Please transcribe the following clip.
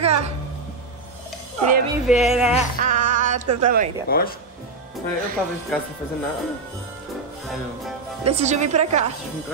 Queria me ver, né? Ah, tá bom, então. Lógico. Mas eu tava em casa sem fazer nada. Aí eu decidi vir pra cá.